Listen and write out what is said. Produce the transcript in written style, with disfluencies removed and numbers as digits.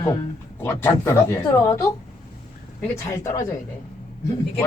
꼭 꼬짝 떨어져야 돼. 들어가도? 이게 잘 떨어져야 돼. 이게.